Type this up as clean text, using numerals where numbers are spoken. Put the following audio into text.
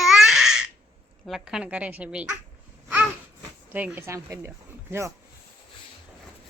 લખણ કરે છે બે. જોઈ કે આમ કરી દો જો.